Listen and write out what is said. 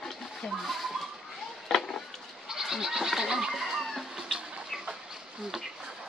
ចឹង។